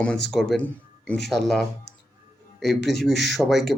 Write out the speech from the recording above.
Comments করবেন। ইনশাল্লাহ এই পৃথিবীর সবাইকে।